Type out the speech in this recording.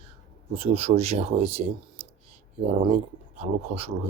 প্রচুর সরিষা হয়েছে, এবার অনেক ভালো ফসল হয়েছে।